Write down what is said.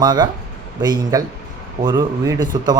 வையுங்கள். ஒரு வீடு சுத்தமாக.